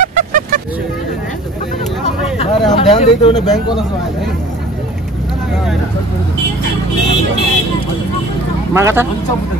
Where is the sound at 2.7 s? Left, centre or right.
Left.